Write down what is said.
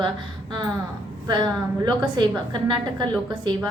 Lokaseva, Karnataka Lokaseva.